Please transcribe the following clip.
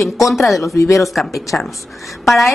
En contra de los viveros campechanos. Para